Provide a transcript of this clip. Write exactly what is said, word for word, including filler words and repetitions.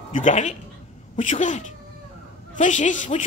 You got it? What you got? Precious, what you